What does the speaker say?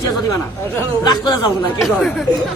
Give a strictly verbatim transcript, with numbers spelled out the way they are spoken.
জরিমানা। রাগ করে যাবো না, কি করে?